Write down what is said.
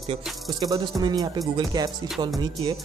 हो। उसके बाद दोस्तों मैंने यहाँ पे गूगल के ऐप्स इंस्टॉल नहीं किए।